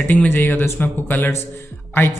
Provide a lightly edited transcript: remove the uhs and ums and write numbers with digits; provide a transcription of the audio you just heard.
Setting में जाइएगा तो इसमें आपको कलर्स, आइकन।